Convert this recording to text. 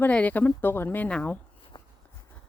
บ่ได้เด้ คันมันตกหั่นแม่หนาว